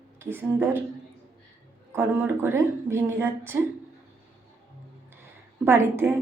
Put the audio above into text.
কি সুন্দর কড়মড় করে ভেঙে যাচ্ছে। বাড়িতে।